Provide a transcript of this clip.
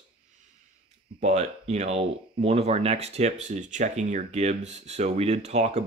But, you know, one of our next tips is checking your gibs. So we did talk